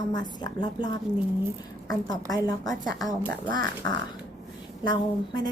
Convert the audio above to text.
มาเสียบรอบๆนี้ อันต่อไปเราก็จะเอาแบบว่า เราไม่ได้